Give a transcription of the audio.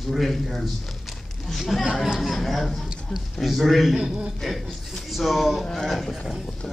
Israel cancer. I have Israeli. So.